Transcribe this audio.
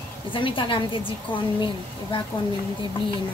Mezanmi, talè a m te di cornmeal, e pa cornmeal, m te bliye non.